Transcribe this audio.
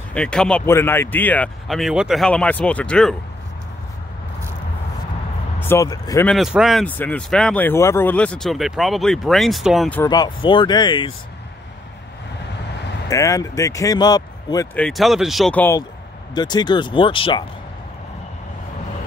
And come up with an idea. I mean, what the hell am I supposed to do? So him and his friends and his family, whoever would listen to him, they probably brainstormed for about 4 days. And they came up with a television show called The Tinker's Workshop.